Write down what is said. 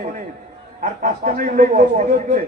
আর 5টা মিনিট লোক অসুবিধা হচ্ছে।